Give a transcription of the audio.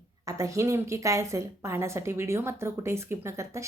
आता ही नेमकी काय असेल पाहण्यासाठी व्हिडिओ मात्र कुठेही स्किप न करता.